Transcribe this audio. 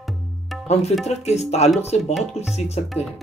हम फितरत के इस ताल्लुक से बहुत कुछ सीख सकते हैं।